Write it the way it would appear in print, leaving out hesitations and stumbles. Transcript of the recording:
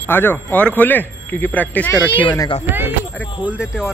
आ जाओ और खोले, क्योंकि प्रैक्टिस कर रखी है मैंने काफी पहले। अरे खोल देते और।